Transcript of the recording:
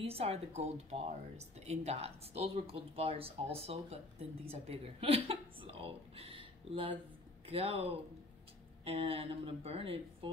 These are the gold bars, the ingots. Those were gold bars also, but then these are bigger. So let's go. And I'm gonna burn it for